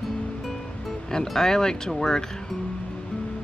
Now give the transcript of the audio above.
And I like to work